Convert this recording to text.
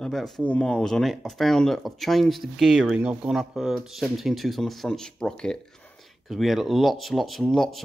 About 4 miles on it. I found that I've changed the gearing. I've gone up to 17 tooth on the front sprocket because we had lots and lots and lots